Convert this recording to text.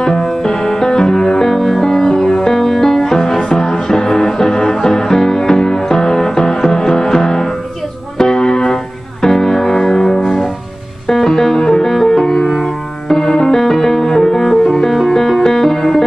(no speech)